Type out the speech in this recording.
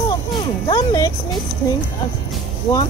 Oh, that makes me think of one.